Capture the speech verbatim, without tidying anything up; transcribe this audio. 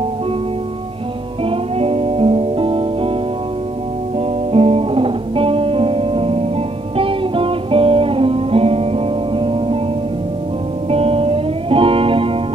(no speech)